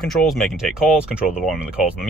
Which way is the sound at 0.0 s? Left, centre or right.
Centre.